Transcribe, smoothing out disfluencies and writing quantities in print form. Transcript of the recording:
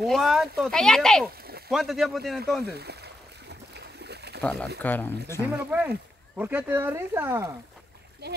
¿Cuánto tiempo? ¿Cuánto tiempo tiene entonces? Pa' la cara, muchacho. Decímelo pues. ¿Por qué te da risa?